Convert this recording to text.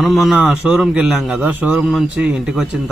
మనం మొన్న షోరూమ్కి వెళ్ళాం కదా, షోరూమ్ నుంచి ఇంటికి వచ్చిన.